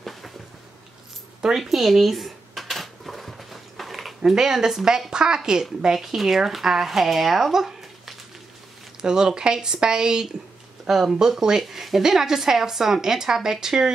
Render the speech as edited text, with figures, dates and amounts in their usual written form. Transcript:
3 pennies. And then in this back pocket back here, I have the little Kate Spade booklet. And then I just have some antibacterial.